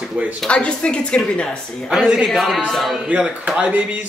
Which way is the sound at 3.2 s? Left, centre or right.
Right.